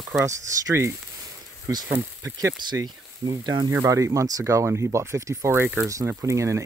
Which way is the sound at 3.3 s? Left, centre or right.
Right.